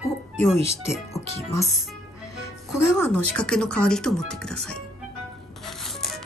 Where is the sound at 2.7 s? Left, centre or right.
Centre.